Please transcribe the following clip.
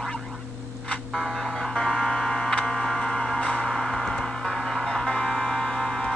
(no speech)